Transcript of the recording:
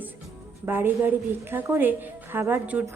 বাড়ি বাড়ি ভিক্ষা করে খাবার জুটবে।